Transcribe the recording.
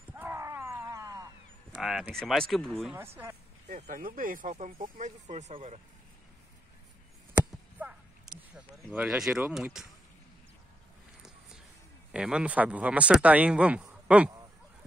Ah, tem que ser mais que o Blue, hein? É, tá indo bem, falta um pouco mais de força agora. Agora já gerou muito. É, mano, Fábio, vamos acertar, hein? Vamos, vamos.